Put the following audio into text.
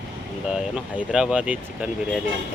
ಒಂದು ಏನೋ ಹೈದ್ರಾಬಾದಿ ಚಿಕನ್ ಬಿರಿಯಾನಿ ಅಂತ.